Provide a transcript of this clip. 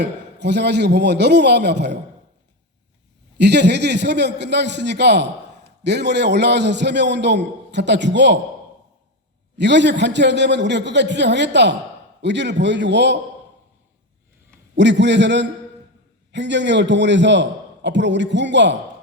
고생하시는 거 보면 너무 마음이 아파요. 이제 저희들이 서명 끝났으니까 내일 모레 올라가서 서명운동 갖다 주고 이것이 관철 안 되면 우리가 끝까지 투쟁하겠다 의지를 보여주고 우리 군에서는 행정력을 동원해서 앞으로 우리 군과